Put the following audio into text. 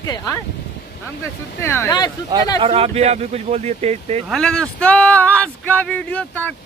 हम के सुनते हैं। और आप भी कुछ बोल दिए तेज तेज। हेलो दोस्तों, आज का वीडियो।